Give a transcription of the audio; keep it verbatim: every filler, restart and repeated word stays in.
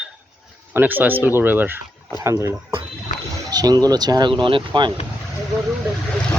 অনেক চয়েসফুল গরু এবার আলহামদুলিল্লাহ। শিংগুলো, চেহারাগুলো অনেক ফাইন।